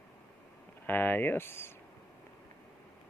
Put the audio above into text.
Ayos.